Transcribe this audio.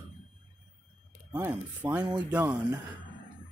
I am finally done.